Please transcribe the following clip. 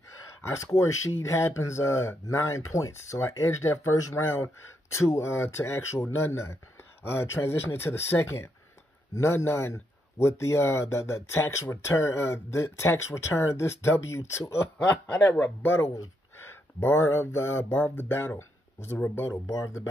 I scored Sheed Happens 9 points. So I edged that first round to actual Nun Nun. Transitioning to the second, Nun Nun with the tax return, this W2. That rebuttal was bar of the battle. Was the rebuttal bar of the battle.